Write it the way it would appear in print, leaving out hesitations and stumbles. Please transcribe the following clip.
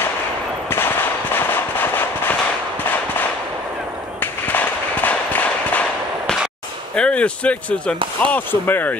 Area 6 is an awesome area.